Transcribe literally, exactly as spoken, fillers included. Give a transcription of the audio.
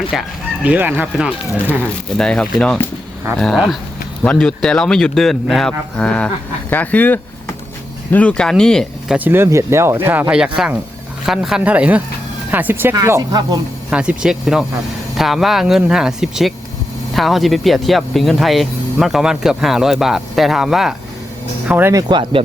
มันจะดีกันครับพี่น้อง เป็นได้ครับพี่น้อง ครับผม วันหยุดแต่เราไม่หยุดเดินนะครับ ครับ อ่าก็คือฤดูกาลนี้ก็จะเริ่มเห็ดแล้ว ถ้าพยักสั่งคันคันเท่าไหร่เฮ้ห้าสิบเช็ค ห้าสิบครับผม ห้าสิบเช็คพี่น้อง ครับ ถามว่าเงินห้าสิบเช็ค ถ้าเขาจะไปเปรียบเทียบเป็นเงินไทยมันก็ประมาณเกือบห้าร้อยบาท แต่ถามว่าเขาได้ไม่กวาดแบบ